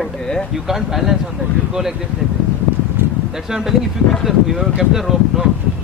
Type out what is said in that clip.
Okay. You can't balance on that. You go like this, like this. That's why I'm telling you, if you have kept the rope, no.